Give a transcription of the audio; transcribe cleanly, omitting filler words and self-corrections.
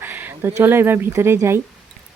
তো চলো এবার ভিতরে যাই।